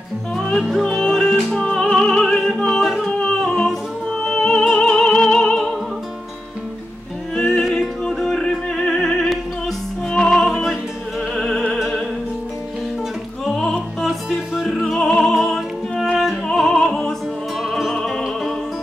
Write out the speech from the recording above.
Ch'addore malva rosa, e tu dormenno staje 'ncopp'a sti fronne rosa.